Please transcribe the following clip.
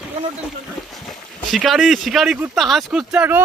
শিকারি শিকারি কুত্তা হাঁস খুঁজছে এখন।